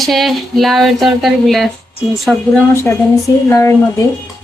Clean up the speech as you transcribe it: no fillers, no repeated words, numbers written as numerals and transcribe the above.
সে লাউয়ের তরকারিগুলো সবগুলো মশলা দিয়ে নিছি লাউয়ের মধ্যে।